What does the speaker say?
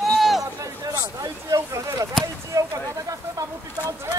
დაიწიე უკან, ერა, დაიწიე უკან, გადაგახტება ბურთი თავზე.